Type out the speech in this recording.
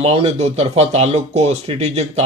ने दो तरफा ताल्लुक को स्ट्रेटेजिक।